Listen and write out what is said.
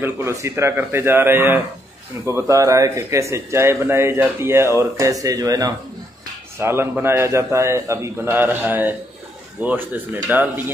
बिल्कुल उसी तरह करते जा रहे हैं। उनको बता रहा है कि कैसे चाय बनाई जाती है और कैसे जो है ना सालन बनाया जाता है। अभी बना रहा है, गोश्त इसने डाल दिए।